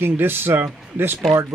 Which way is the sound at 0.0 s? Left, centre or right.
Right.